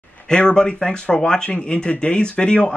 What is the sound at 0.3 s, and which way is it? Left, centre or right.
Speech, centre.